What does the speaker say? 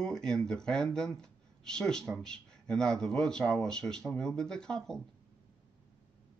Independent systems. In other words, our system will be decoupled.